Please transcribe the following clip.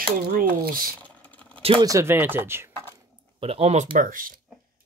Rules to its advantage, but it almost burst.